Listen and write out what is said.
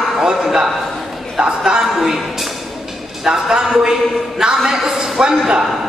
और जुड़ा, दास्तान गोई। दास्तान गोई नाम है उस फन का।